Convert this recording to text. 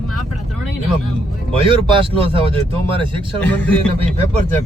આપણા ત્રણેયના એમાં નામ હોય. મયુર પાસ ન થવો જોઈએ તો મારે શિક્ષણ મંત્રી ને પછી પેપર ચેક.